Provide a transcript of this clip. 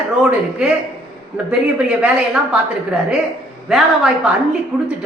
Road இருக்கு, இந்த பெரிய பெரிய வேலையெல்லாம் பார்த்துருக்கிறாரு, வேலை வாய்ப்பை அள்ளி கொடுத்துட்டு.